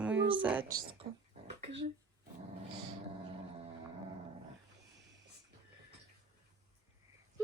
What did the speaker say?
Мою зачіску. Покажи.